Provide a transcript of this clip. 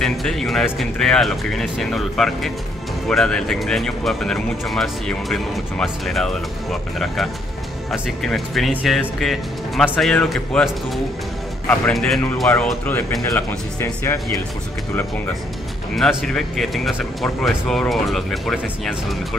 Y una vez que entré a lo que viene siendo el parque, fuera del Tecmilenio, pude aprender mucho más y a un ritmo mucho más acelerado de lo que puedo aprender acá. Así que mi experiencia es que más allá de lo que puedas tú aprender en un lugar u otro, depende de la consistencia y el esfuerzo que tú le pongas. Nada sirve que tengas el mejor profesor o las mejores enseñanzas o los mejores